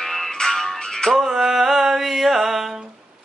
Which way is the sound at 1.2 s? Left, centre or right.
Centre.